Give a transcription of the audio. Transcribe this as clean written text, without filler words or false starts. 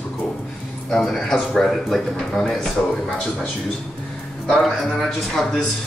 Super cool. And it has red, like the moon on it, so it matches my shoes. And then I just have this